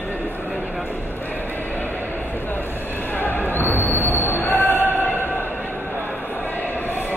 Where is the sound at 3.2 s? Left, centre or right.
Left.